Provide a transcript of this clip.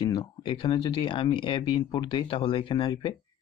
চিহ্ন। এখানে যদি আমি AB input দিই তাহলে এখানে আসবে।